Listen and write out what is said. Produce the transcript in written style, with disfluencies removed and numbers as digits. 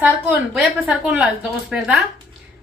Voy a empezar con las dos, ¿verdad?